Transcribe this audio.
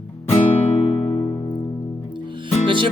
Наче.